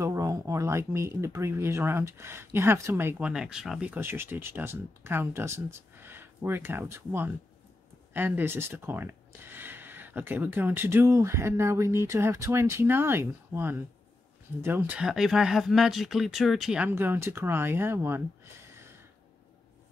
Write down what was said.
Wrong, or like me in the previous round, you have to make one extra because your stitch doesn't count, doesn't work out. 1, and this is the corner. Okay, we're going to do, and now we need to have 29. 1. Don't if I have magically 30, I'm going to cry, huh? 1.